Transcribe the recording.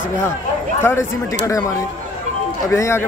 हाँ third AC में ticket है हमारे। अब यहीं आके।